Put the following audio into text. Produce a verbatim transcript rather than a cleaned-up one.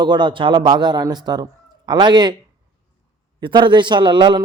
కూడా చాలా బాగా రాణిస్తారు. అలాగే ఇతర దేశాలు వెళ్ళాలని.